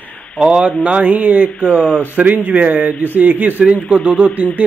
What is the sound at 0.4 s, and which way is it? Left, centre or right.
A man's voice, centre.